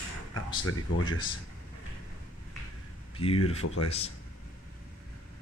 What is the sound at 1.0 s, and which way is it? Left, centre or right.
Speech, centre.